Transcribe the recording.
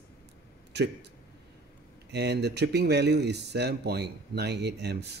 tripped, and the tripping value is 7.98 amps.